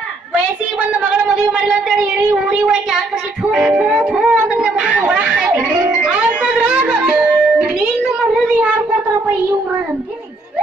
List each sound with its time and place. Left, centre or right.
0.3 s a woman's voice: centre
3.5 s music: centre
8.5 s cat: right